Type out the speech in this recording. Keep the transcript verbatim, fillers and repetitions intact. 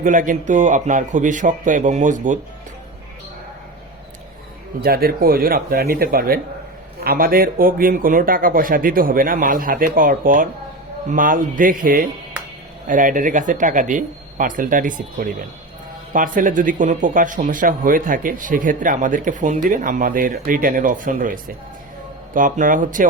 এগুলা কিন্তু আপনার খুবই শক্ত এবং মজবুত। যাদের প্রয়োজন আপনারা নিতে পারবেন। আমাদের অগ্রিম কোনো টাকা পয়সা দিতে হবে না। মাল হাতে পাওয়ার পর মাল দেখে রাইডারের কাছে টাকা দিয়ে পার্সেলটা রিসিভ করিবেন। পার্সেলে যদি কোনো প্রকার সমস্যা হয়ে থাকে, সেক্ষেত্রে আমাদেরকে ফোন দিবেন, আমাদের রিটার্নের অপশন রয়েছে। তো আপনারা হচ্ছে।